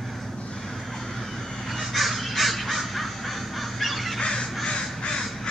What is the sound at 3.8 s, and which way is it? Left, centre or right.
Goose, centre.